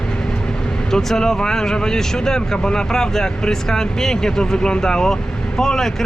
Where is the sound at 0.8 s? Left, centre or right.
Centre.